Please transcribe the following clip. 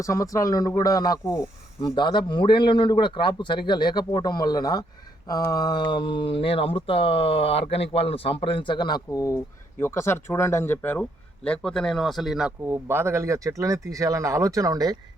సంవత్సరాల నుండి కూడా నాకు దాదాపు 3 ఏళ్ళ నుండి కూడా క్రాప్ సరిగ్గా లేకపోవటం వలన నేను అమృత ఆర్గానిక్ వాళ్ళను సంప్రదించగా నాకు ఈ ఒక్కసారి చూడండి అని చెప్పారు. లేకపోతే నేను అసలు నాకు బాధ కలిగే చెట్లనే తీసేయాలనే ఆలోచన ఉండే.